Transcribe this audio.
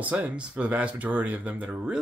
Sims, for the vast majority of them that are really